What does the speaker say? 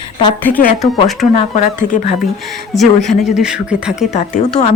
তার থেকে এত কষ্ট না করার থেকে ভাবি যে ওইখানে যদি সুখে থাকে তাতেও তো।